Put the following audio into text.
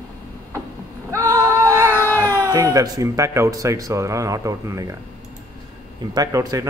I think that's impact outside, so அதனால் not அவுட்னு நினைக்கிறேன். Impact out சைட்னா.